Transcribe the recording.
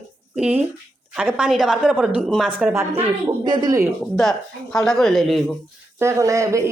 আগে পানিটা বার করে পরে মাঝখানে ভাগ দিয়ে কূপ দিয়ে দিলি, কূপ দা ফালটা করে লইব। তো এখন।